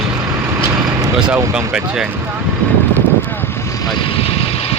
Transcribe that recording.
બસ આવું કામકાજ છે અહીંયા. હાજી.